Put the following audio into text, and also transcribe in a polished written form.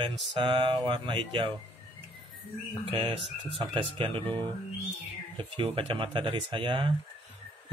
Lensa warna hijau. Oke, sampai sekian dulu review kacamata dari saya.